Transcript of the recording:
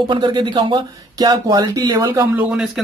Open करके दिखाऊंगा क्या क्वालिटी लेवल का हम लोगों ने इसके।